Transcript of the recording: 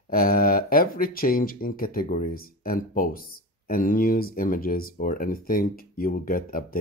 Every change in categories and posts and news images or anything, you will get updated.